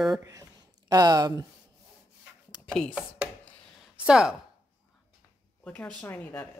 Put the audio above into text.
Piece. So, look how shiny that